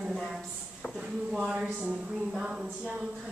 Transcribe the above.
The maps, the blue waters and the green mountains, yellow.